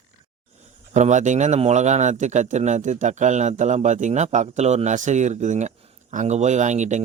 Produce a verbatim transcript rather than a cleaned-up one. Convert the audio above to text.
அப்புறம் பார்த்தீங்கன்னா இந்த மிளகா நாற்று, கத்திரி நாற்று, தக்காளி நாற்றெல்லாம் பார்த்தீங்கன்னா பக்கத்தில் ஒரு நர்சரி இருக்குதுங்க, அங்கே போய் வாங்கிட்டேங்க.